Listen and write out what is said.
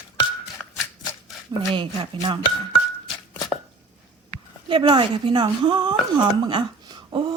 นี่ค่ะพี่น้องค่ะ เรียบร้อยค่ะพี่น้องหอมหอมมึงเอาโอ้